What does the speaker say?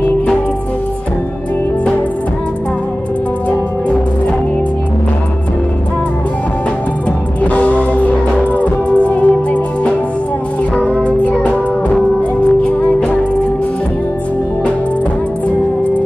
เคยจะทำให้เธอเสียใจ อย่างใครๆที่เขาทำได้ ที่ไม่พิเศษ เป็นแค่คนคนเดียวที่รักเธอ。